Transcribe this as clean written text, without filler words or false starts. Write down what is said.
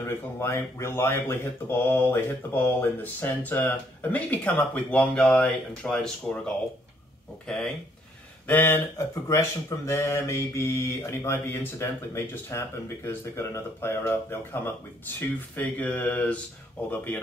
They can reliably hit the ball, they hit the ball in the center, and maybe come up with one guy and try to score a goal, okay? Then a progression from there, maybe, and it might be incidental, it may just happen because they've got another player up, they'll come up with two figures, or there'll be an